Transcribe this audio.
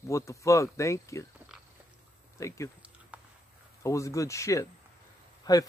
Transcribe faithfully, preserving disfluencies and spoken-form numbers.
What the fuck? Thank you. Thank you. That was good shit. High.